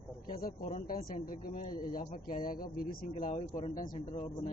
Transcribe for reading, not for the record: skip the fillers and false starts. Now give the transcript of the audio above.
क्या sir, quarantine centre के में इजाफा किया जाएगा? बीरी सिंह के अलावा भी क्वारंटाइन सेंटर और बनाए?